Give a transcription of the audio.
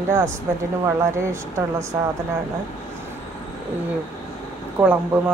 എന്റെ ഹസ്ബൻഡിന് വളരെ ഇഷ്ടമുള്ള സാധനമാണ് ഈ കുളമ്പ്.